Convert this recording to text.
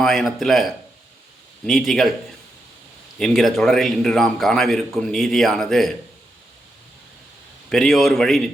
ராமாயணத்தில் நீதிகள் என்கிற தொடரில் இன்று நாம் காணவிருக்கும் நீதியானது பெரியோர் வழி.